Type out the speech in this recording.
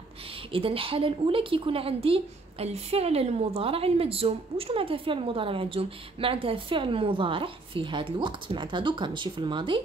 إذا الحالة الأولى كي يكون عندي الفعل المضارع المجزوم. وشنو معناتها فعل مضارع مجزوم؟ معناتها فعل مضارع في هذا الوقت، معناتها دوكا ماشي في الماضي.